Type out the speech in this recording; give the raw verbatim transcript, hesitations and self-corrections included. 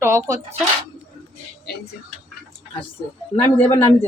টক হচ্ছে, এই যে। আসছে, নামি দে, এবার নামি দে।